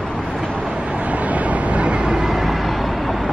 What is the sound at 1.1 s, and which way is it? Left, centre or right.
Vehicle, right.